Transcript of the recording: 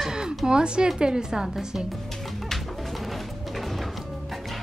もう教えてるさ、私。